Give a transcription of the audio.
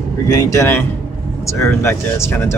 We're getting dinner. It's Urban back there. It's kind of dark.